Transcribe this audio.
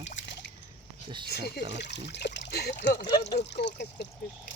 চেষ্টা চালাচ্ছি। দুঃখ প্রকাশ করছি।